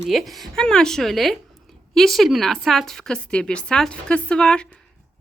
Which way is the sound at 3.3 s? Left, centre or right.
Left.